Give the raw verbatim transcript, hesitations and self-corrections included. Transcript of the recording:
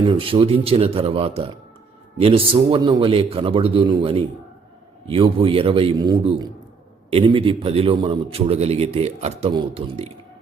శోధించిన తర్వాత నేను సువర్ణం వలె కనబడుదును అని యోబు ఇరవై మూడు ఎనిమిది పదిలో మనము చూడగలిగితే అర్థమవుతుంది.